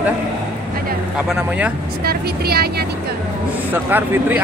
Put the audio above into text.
Ada. Apa namanya? Sekar Fitri A-nya 3. Sekar Fitri.